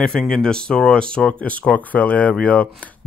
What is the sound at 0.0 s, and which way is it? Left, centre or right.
Speech, centre.